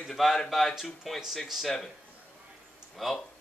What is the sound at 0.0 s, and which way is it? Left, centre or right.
Speech, centre.